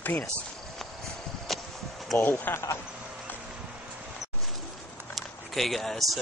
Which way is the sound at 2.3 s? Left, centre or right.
Left.